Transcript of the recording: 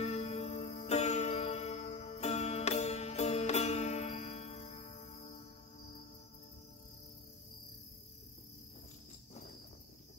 (no speech)